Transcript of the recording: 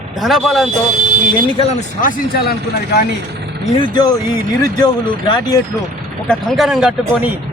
ధనబలంతో ఈ ఎన్నికలను శాసించాలనుకున్నది. కానీ ఈ నిరుద్యోగులు, గ్రాడ్యుయేట్లు ఒక కంకణం కట్టుకొని.